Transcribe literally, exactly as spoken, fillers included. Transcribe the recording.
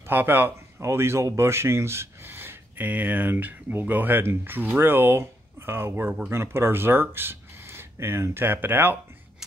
Pop out all these old bushings, and we'll go ahead and drill uh, where we're gonna put our Zerks and tap it out.